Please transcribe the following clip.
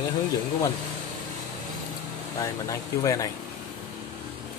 Cái hướng dẫn của mình. Đây mình đang chú ve này.